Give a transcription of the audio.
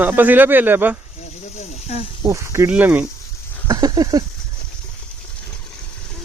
അപ്പൊ സിലോപ്പി അല്ലേ? അപ്പൊ ഉഫ്, കിടില മീൻ.